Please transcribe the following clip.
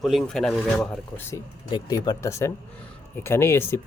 Cooling fan আমি ব্যবহার করছি, দেখতেই পারতেছেন। এখানে এসি।